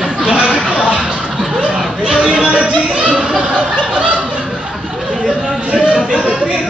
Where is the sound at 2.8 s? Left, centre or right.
Right.